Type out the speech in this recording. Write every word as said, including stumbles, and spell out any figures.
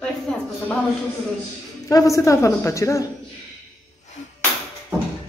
Ah, você tava falando pra tirar?